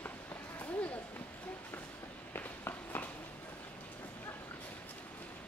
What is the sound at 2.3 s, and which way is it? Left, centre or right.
Walk, left.